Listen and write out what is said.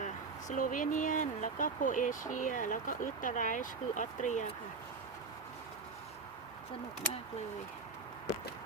สโลเวเนียน แล้วก็โครเอเชีย แล้วก็Österreich คือออสเตรียค่ะ สนุกมากเลย